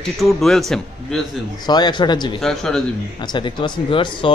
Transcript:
2 dual SIM. Dual SIM. 6/128 GB. 6/128 GB. আচ্ছা, দেখতে পাচ্ছেন ভিউয়ার্স।